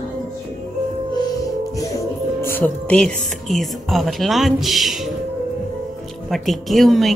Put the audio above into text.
So this is our lunch. But they give me.